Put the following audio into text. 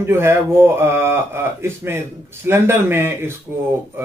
जो है वो इसमें सिलेंडर में इसको।